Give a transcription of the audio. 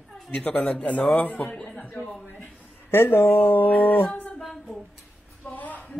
Dito ka nag, ano? Hello! Sa bangko.